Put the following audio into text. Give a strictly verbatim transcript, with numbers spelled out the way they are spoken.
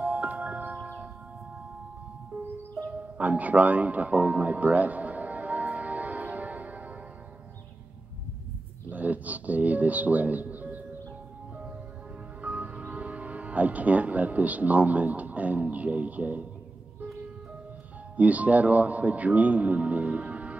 I'm trying to hold my breath. Let it stay this way. I can't let this moment end, J J. You set off a dream in me.